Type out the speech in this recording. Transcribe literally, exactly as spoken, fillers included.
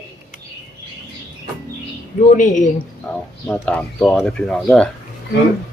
อยู่นี่เอง เอามาตามต่อเด้อพี่น้องเด้อ อืม